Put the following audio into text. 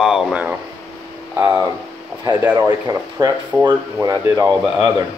While now. I've had that already kind of prepped for it when I did all the other.